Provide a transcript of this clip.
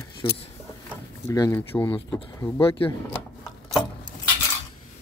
Сейчас глянем, что у нас тут в баке.